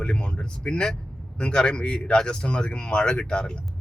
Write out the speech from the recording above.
Mountains. പിന്നെ നിങ്ങൾക്കറിയാം ഈ രാജസ്ഥാനിൽ അധികം മഴ കിട്ടാറില്ല.